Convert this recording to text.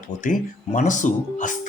పోతే మనసు.